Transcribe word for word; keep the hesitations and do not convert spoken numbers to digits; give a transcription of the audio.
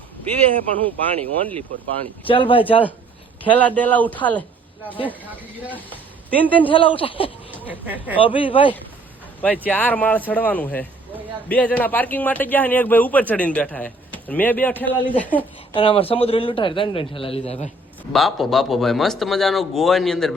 પીવે હે પણ હું પાણી, ઓનલી ફોર પાણી. ચાલ ભાઈ ચાલ, ઠેલા ડેલા ઉઠા લે. તીન તીન ઠેલા ઉઠા. અભી ભાઈ ભાઈ ચાર માળ ચડવાનું છે. બે જણા પાર્કિંગ માટે ગયા ને એક ભાઈ ઉપર ચડીને બેઠા છે. મેં બે ઠેલા લીધા અને અમારે સમુદ્ર લૂંટાય ત્રણ ત્રણ ઠેલા લીધા ભાઈ. બાપો બાપો ભાઈ, મસ્ત મજાનો ગોવાની અંદર.